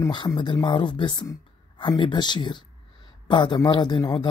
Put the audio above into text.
محمد المعروف باسم عمي بشير بعد مرض عضال.